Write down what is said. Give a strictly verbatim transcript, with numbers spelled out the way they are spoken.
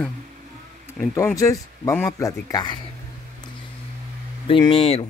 Entonces, vamos a platicar. Primero,